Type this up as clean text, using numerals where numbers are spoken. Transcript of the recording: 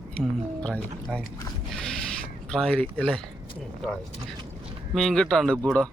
പ്രായലി അല്ലേ? മീൻ കിട്ടാണ്ട് ഇപ്പോൾ ഇവിടെ.